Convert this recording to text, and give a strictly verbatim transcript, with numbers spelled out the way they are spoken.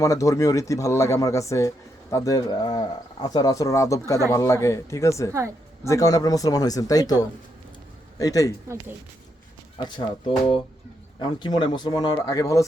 মানে ধর্মীয় রীতি ভালো লাগে আমার কাছে, তাদের আহ, আচার আচরণ আদব কায়দা ভালো লাগে, ঠিক আছে? হয়। যে কারণে আপনি মুসলমান হয়েছেন, তাই তো? এইটাই। ওইটাই। আচ্ছা, তো এখন কি মনে হয়, মুসলমান হওয়ার আগে ভালো?